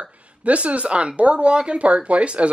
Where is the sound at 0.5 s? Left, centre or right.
Right.